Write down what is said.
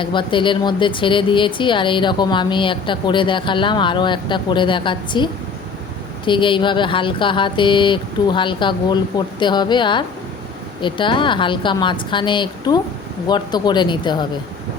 একবার তেলের মধ্যে ছেড়ে দিয়েছি। আর এই রকম আমি একটা করে দেখালাম, আরও একটা করে দেখাচ্ছি। ঠিক এইভাবে হালকা হাতে একটু হালকা গোল করতে হবে, আর এটা হালকা মাঝখানে একটু গর্ত করে নিতে হবে।